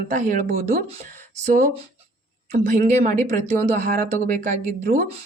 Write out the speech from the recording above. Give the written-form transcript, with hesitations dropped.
ಅಂತ ಹೇಳ್ಬೋದು. ಸೊ ಹೀಗೆ ಮಾಡಿ ಪ್ರತಿಯೊಂದು ಆಹಾರ ತೊಗೋಬೇಕಾಗಿದ್ರು.